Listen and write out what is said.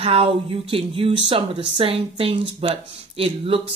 How you can use some of the same things, but it looks